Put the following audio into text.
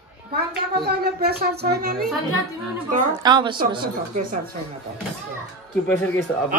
मान्छेको त अहिले प्रेसर छैन नि। अँ, बस, बस। प्रेसर छैन त। के प्रेसर के यस्तो?